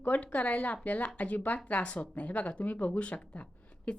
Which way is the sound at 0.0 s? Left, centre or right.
Left.